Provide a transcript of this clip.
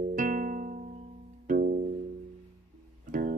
(no speech)